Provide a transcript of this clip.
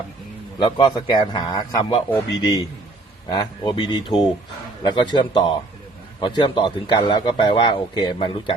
แล้วก็สแกนหาคำว่า OBD นะ OBD2 แล้วก็เชื่อมต่อ พอเชื่อมต่อถึงกันแล้วก็แปลว่าโอเค มันรู้จัก